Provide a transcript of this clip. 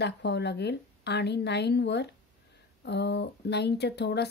दाखवावं लागेल आणि 9वर, 9च्या थोडासा.